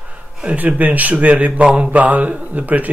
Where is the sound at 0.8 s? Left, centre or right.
Right.